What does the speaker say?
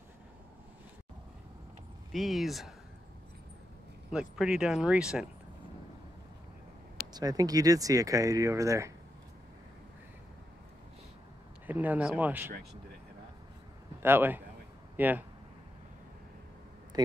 These look pretty darn recent. So I think you did see a coyote over there. Heading down that So which wash. direction did it head off? That way. That way? Yeah.